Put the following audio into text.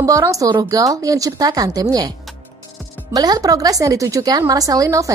Memborong seluruh gol yang diciptakan timnya. Melihat progres yang ditunjukkan Marselino.